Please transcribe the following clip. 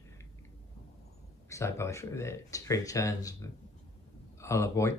So by 3 turns, I'll have wiped.